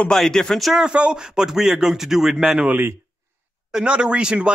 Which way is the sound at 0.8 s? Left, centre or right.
Right.